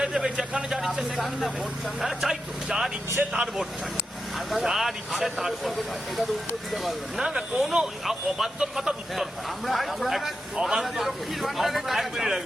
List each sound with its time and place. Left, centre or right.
0.0 s a sound: centre
0.7 s a man's voice: centre
4.4 s a man's voice: centre
7.2 s speech: centre
9.6 s a man's voice: centre